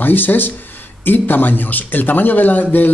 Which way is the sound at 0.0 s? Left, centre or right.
Left.